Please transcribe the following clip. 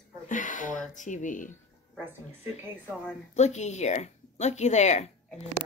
Perfect for TV. Resting a suitcase on. Looky here. Looky there. And then